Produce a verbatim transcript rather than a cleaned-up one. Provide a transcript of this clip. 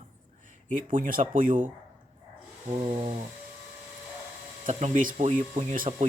Ipo nyo sa puyo o tatlong beses po ipo nyo sa puyo.